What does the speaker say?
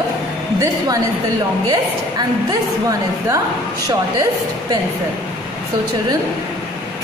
This one is the longest and this one is the shortest pencil. So children,